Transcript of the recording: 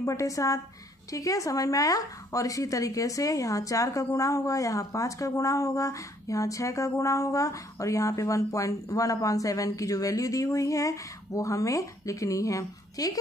1/7। ठीक है, समझ में आया। और इसी तरीके से यहाँ 4 का गुणा होगा, यहाँ 5 का गुणा होगा, यहाँ 6 का गुणा होगा और यहाँ पे 1.1/7 की जो वैल्यू दी हुई है वो हमें लिखनी है, ठीक है।